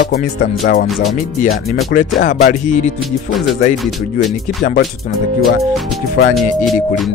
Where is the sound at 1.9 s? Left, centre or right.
Left.